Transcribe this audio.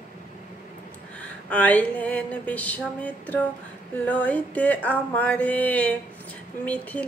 আইলেন বিশ্বামিত্র লইতে আমারে, মিথিলা।